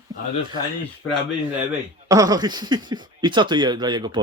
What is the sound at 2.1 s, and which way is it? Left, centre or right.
Speech, centre.